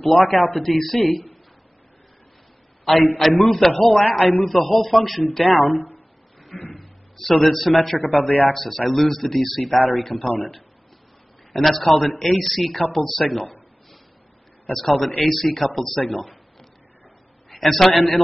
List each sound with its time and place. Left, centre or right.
0.0 s speech: centre
2.8 s a man's voice: centre
6.7 s a man's voice: centre
8.2 s speech: left
8.5 s speech: centre
11.5 s speech: centre
14.7 s speech: centre
17.5 s a man's voice: centre